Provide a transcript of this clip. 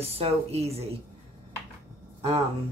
So easy.